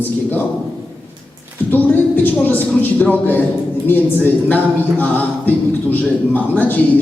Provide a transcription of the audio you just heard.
Który być może skróci drogę między nami a tymi, którzy, mam nadzieję,